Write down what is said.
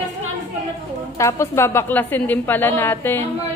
Tapos babaklasin din pala natin.